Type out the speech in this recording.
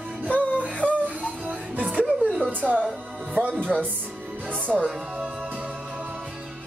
It's giving me Luther Vandross song.